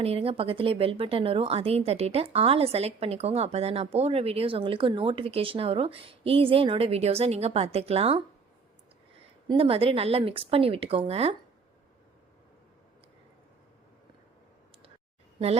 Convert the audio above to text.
பண்ணிடுங்க. பக்கத்துலேயே bell button வரும், அதையும் தட்டிட்டு ஆளை செலக்ட் பண்ணிக்கோங்க. அப்போ தான் நான் போடுற வீடியோஸ் உங்களுக்கு நோட்டிஃபிகேஷனாக வரும். ஈஸியாக என்னோடய வீடியோஸை நீங்கள் பார்த்துக்கலாம். இந்த மாதிரி நல்லா மிக்ஸ் பண்ணி விட்டுக்கோங்க. நல்லா.